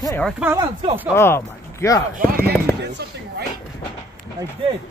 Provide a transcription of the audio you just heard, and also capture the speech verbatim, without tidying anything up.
Okay, all right, come on, let's go, let's go. Oh my gosh. Wow, Rob, you actually did something right? I did.